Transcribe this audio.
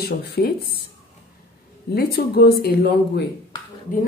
Of it. Little goes a long way. The